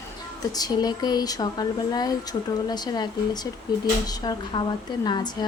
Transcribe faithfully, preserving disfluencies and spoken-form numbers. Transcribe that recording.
তো ছেলেকে এই সকালবেলায় ছোটো গ্লাসের এক গ্লাসের পিডিয়াশিওর খাওয়াতে নাজেহাল।